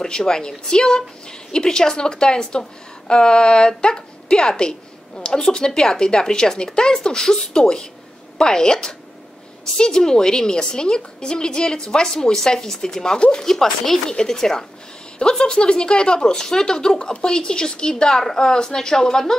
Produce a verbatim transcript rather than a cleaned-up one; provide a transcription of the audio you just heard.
Врачеванием тела и причастного к таинствам. Так, пятый, ну, собственно, пятый, да, причастный к таинствам, шестой поэт, седьмой ремесленник, земледелец, восьмой софист и демагог, и последний это тиран. И вот, собственно, возникает вопрос, что это вдруг поэтический дар сначала в одном